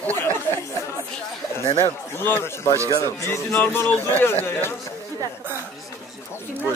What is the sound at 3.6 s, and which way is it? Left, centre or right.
Speech, left.